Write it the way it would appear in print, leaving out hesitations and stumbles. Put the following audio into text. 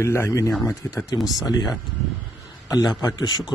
बिल्लाहि व निअमतिही ततिम्मुस सालिहात। अल्लाह पाक के शुक्र।